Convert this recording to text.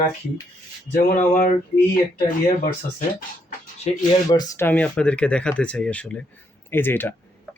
রাখি। যেমন আমার এই একটা ইয়ারবাডস আছে, সেই ইয়ারবাডসটা আমি আপনাদেরকে দেখাতে চাই আসলে। এই যে এটা।